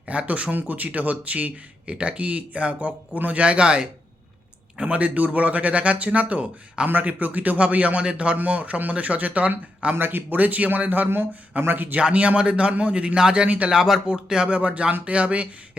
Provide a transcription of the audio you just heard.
এত সংকুচিত হচ্ছি, এটা কি কোনো জায়গায় আমাদের দুর্বলতাকে দেখাচ্ছে না তো? আমরা কি প্রকৃতভাবেই আমাদের ধর্ম সম্বন্ধে সচেতন? আমরা কি পড়েছি আমাদের ধর্ম? আমরা কি জানি আমাদের ধর্ম? যদি না জানি তাহলে আবার পড়তে হবে, আবার জানতে হবে।